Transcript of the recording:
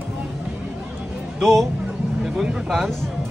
Though we're going to trance.